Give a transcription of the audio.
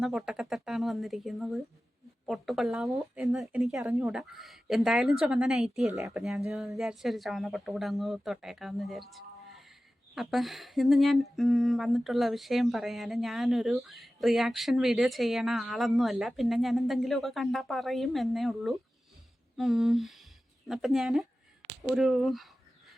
പൊട്ടൊക്കെ തൊട്ടാണ് വന്നിരിക്കുന്നത്. പൊട്ട് കൊള്ളാവോ എന്ന് എനിക്ക് അറിഞ്ഞുകൂടാ. എന്തായാലും ചുമന്ന നൈറ്റിയല്ലേ, അപ്പം ഞാൻ വിചാരിച്ചൊരു ചുവന്ന പൊട്ട് കൂടെ അങ്ങ് തൊട്ടേക്കാമെന്ന് വിചാരിച്ചു. അപ്പം ഇന്ന് ഞാൻ വന്നിട്ടുള്ള വിഷയം പറയാൻ, ഞാനൊരു റിയാക്ഷൻ വീഡിയോ ചെയ്യണ ആളൊന്നുമല്ല. പിന്നെ ഞാൻ എന്തെങ്കിലുമൊക്കെ കണ്ടാൽ പറയും എന്നേ ഉള്ളൂ. അപ്പം ഞാൻ ഒരു